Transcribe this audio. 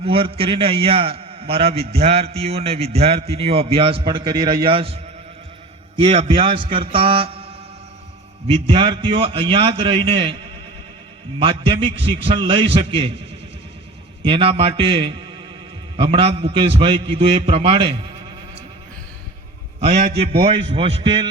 મુહૂર્ત કરીને અહીંયા મારા વિદ્યાર્થીઓ અને વિદ્યાર્થીનીઓ અભ્યાસ પણ કરી રહ્યા છે. એ અભ્યાસ કરતા વિદ્યાર્થીઓ અહીંયા જ રહીને માધ્યમિક શિક્ષણ લઈ શકે એના માટે હમણાં જ મુકેશભાઈ કીધું એ પ્રમાણે અહીંયા જે બોયઝ હોસ્ટેલ.